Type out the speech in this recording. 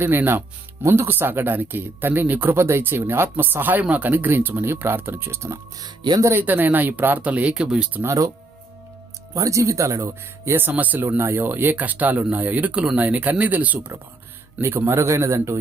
నేను ముందుకు సాగడానికి తండ్రి నీ కృప దయచేయమని, ఆత్మ సహాయం నాకు అనుగ్రహించమని ప్రార్థన చేస్తున్నా. ఎందరైతేనైనా ఈ ప్రార్థనలు ఏకీభవిస్తున్నారో వారి జీవితాలలో ఏ సమస్యలు ఉన్నాయో, ఏ కష్టాలు ఉన్నాయో, ఇరుకులు ఉన్నాయో నీకు అన్నీ తెలుసు ప్రభా. నీకు మరుగైనదంటూ